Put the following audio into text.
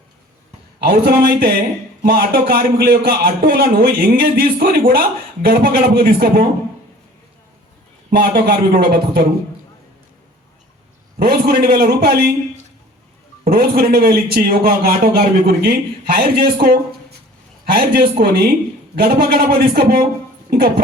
అవసరమైతే మా ఆటో కార్మికుల యొక్క ఆటోలను ఎంగేజ్ తీసుకొని కూడా గడప గడపకు తీసుకపో, మా ఆటో కార్మికులు కూడా బతుకుతారు. రోజుకు 2000 రూపాయలు, రోజుకు 2000 ఇచ్చి ఒక ఆటో కార్మికుడికి హైర్ చేసుకో, హైర్ చేసుకొని గడప గడప తీసుకపో. ఇంకా.